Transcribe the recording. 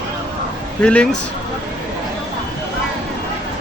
Feelings?